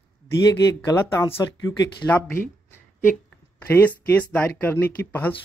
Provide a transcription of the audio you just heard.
दिए गए गलत आंसर क्यू के खिलाफ भी एक फ्रेश केस दायर करने की पहल।